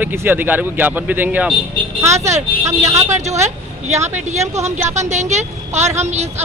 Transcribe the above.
किसी अधिकारी को ज्ञापन भी देंगे आप? हाँ सर, हम यहाँ पर जो है यहाँ पे डीएम को हम ज्ञापन देंगे और हम इस।